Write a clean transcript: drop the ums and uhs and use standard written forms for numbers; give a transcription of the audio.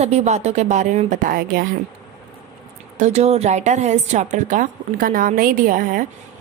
सभी बातों के बारे में बताया गया है। तो जो राइटर है इस चैप्टर का, उनका नाम नहीं दिया है।